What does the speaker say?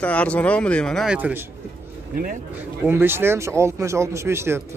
Arzonroqmi deyman, aytilish. Nima? 15 lar ham shu 60 65 deyapti.